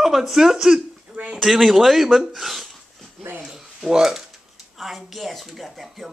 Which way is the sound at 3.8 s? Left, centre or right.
Centre.